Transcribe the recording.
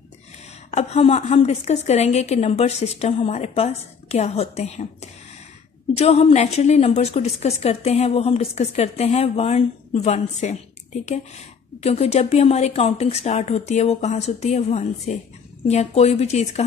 अब हम डिस्कस करेंगे कि नंबर सिस्टम हमारे पास क्या होते हैं। जो हम नेचुरली नंबर्स को डिस्कस करते हैं वो हम डिस्कस करते हैं 1 1 से, ठीक है, क्योंकि जब भी हमारी काउंटिंग स्टार्ट होती है वो कहाँ से होती है, 1 से, या कोई भी चीज़ का।